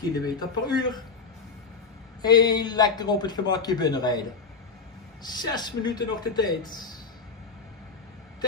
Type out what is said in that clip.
Kilometer per uur. Heel lekker op het gemakje binnenrijden. 6 minuten nog de tijd.